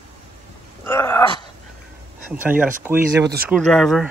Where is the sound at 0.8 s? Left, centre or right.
Centre.